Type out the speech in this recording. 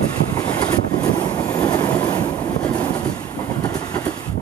(no speech)